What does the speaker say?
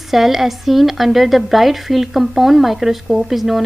Cell as seen under the bright field compound microscope is known